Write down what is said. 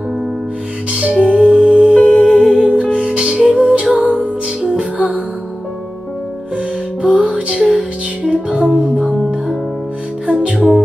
心中轻放，不知去砰砰的弹出。